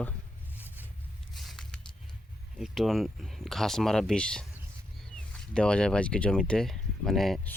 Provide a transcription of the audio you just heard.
একটু ঘাস মারা বিষ দেওয়া যাবে আজকে জমিতে, মানে।